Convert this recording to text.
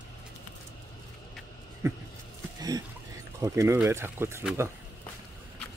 거기는 왜 자꾸 들러?